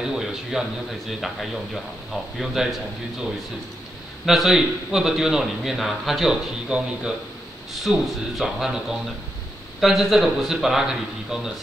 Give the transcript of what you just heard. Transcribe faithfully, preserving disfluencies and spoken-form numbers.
如果有需要，你就可以直接打开用就好了，好，不用再重新做一次。那所以 Webduino 里面呢，它就有提供一个数值转换的功能，但是这个不是 Blockly 提供的。